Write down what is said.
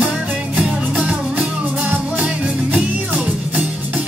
Burning in my room, I'm like a needle.